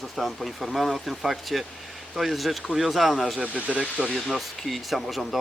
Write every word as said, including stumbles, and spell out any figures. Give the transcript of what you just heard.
Zostałem poinformowany o tym fakcie. To jest rzecz kuriozalna, żeby dyrektor jednostki samorządowej